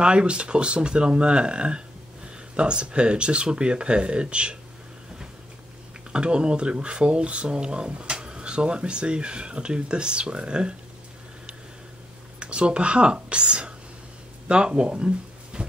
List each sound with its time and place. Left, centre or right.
0.0 s speech: right
6.1 s speech: right
12.4 s speech: right